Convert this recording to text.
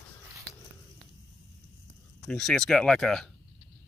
You can see it's got like a